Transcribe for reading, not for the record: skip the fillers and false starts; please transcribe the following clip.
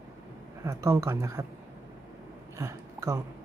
หากล้องก่อนนะครับ อ่ะ กล้อง